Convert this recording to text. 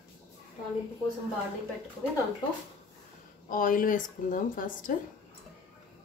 తాలింపు కోసం బాండీ పెట్టుకుని దాంట్లో ఆయిల్ వేసుకుందాం ఫస్ట్.